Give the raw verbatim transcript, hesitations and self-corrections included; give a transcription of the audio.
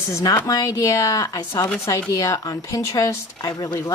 This is not my idea. I saw this idea on Pinterest. I really